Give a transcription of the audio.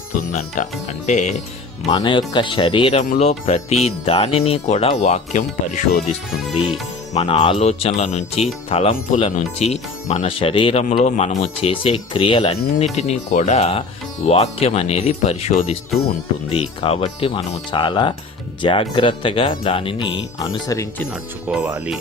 అంటే మన యొక్క శరీరంలో ప్రతి దానిని కూడా వాక్యం పరిశోధిస్తుంది. మన ఆలోచనల నుంచి, తలంపుల నుంచి, మన శరీరంలో మనము చేసే క్రియలన్నిటినీ కూడా వాక్యం అనేది పరిశోధిస్తూ ఉంటుంది. కాబట్టి మనము చాలా జాగ్రత్తగా దానిని అనుసరించి నడుచుకోవాలి.